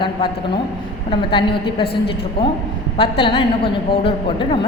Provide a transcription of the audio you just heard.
பார்த்துக்கணும். இப்போ நம்ம தண்ணி ஊற்றி பிசைஞ்சிட்ருக்கோம். பத்தலைன்னா இன்னும் கொஞ்சம் பவுடர் போட்டு நம்ம.